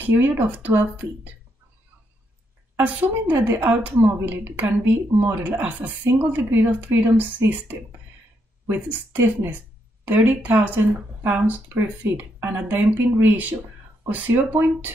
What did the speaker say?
Period of 12 feet. Assuming that the automobile can be modeled as a single degree of freedom system with stiffness 30,000 pounds per feet and a damping ratio of 0.2.